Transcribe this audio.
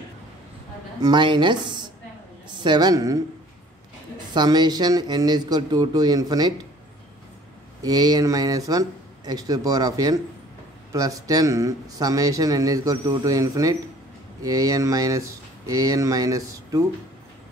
Minus 7 summation n is equal to 2 to infinite a n minus 1 x to the power of n plus 10 summation n is equal to 2 to infinite a n minus 2.